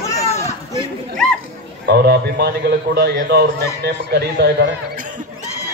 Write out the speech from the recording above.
ಅವರ ಅಭಿಮಾನಿಗಳು ಕೂಡ ಏನೋ ಅವ್ರ ನೆಕ್ ನೇಮ್ ಕರೀತಾ ಇದ್ದಾರೆ.